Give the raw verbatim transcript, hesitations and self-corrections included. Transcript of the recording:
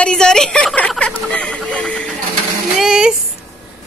Sorry, sorry. Yes.